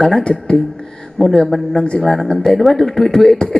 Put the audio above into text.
Karena jeding. Ngono ya meneng sing lanang ngenteni, waduh, duit-duit.